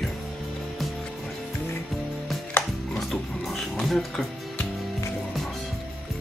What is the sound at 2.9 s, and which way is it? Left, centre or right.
Music, centre.